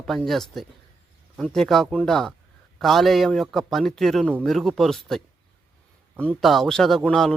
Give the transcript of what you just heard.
పనిచేస్తాయి. అంతేకాకుండా కాలేయం యొక్క పనితీరును మెరుగుపరుస్తాయి. అంత ఔషధ గుణాలు.